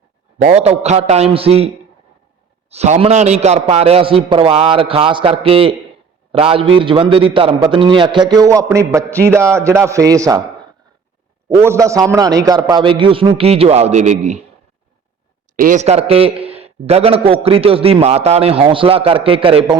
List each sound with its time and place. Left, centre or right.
0.4 s a man's voice: right
11.4 s a man's voice: centre; by 14.4 s right
15.5 s a man's voice: right